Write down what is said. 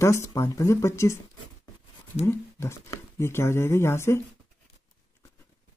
10, 5 5 25 10, ये क्या हो जाएगा यहाँ से।